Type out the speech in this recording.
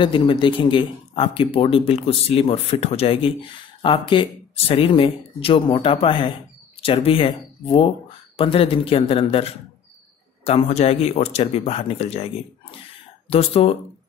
दिन में देखेंगे आपकी बॉडी बिल्कुल स्लिम और फिट हो जाएगी। आपके शरीर में जो मोटापा है, चर्बी है, वो 15 दिन के अंदर अंदर कम हो जाएगी और चर्बी बाहर निकल जाएगी। दोस्तों,